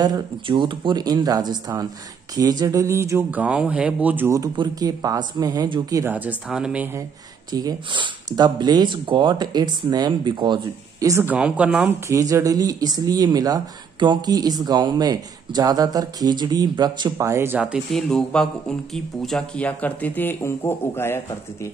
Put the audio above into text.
Jodhpur in Rajasthan. Khejadli जो गांव है वो जोधपुर के पास में है, जो कि राजस्थान में है। ठीक है। The village got its name because, इस गांव का नाम खेजड़ली इसलिए मिला क्योंकि इस गांव में ज्यादातर खेजड़ी वृक्ष पाए जाते थे, लोग बाग उनकी पूजा किया करते थे, उनको उगाया करते थे।